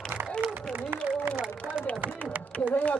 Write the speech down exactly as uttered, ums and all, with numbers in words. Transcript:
Hemos tenido un alcalde así que venga.